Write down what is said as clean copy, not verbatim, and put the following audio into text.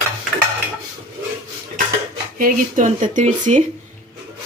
ಹೇಗಿತ್ತು ಅಂತ ತಿಳಿಸಿ.